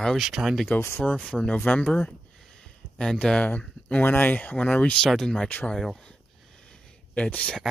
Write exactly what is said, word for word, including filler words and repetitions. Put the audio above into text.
I was trying to go for for November, and uh, when I when I restarted my trial, it